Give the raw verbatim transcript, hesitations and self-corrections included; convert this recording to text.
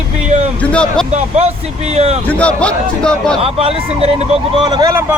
CPM జిందాబాద్. జిందాబాద్ CPM. జిందాబాద్, జిందాబాద్. ఆపాలి సింగరేణి బొగ్గు బావుల వేలం.